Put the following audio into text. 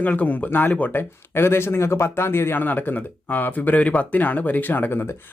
മുമ്പ്, 4 പോട്ടെ, ഏകദേശം നിങ്ങൾക്ക് 10-ാം തീയതിയാണ് നടക്കുന്നത്. ഫെബ്രുവരി 10-നാണ് പരീക്ഷ നടക്കുന്നത്.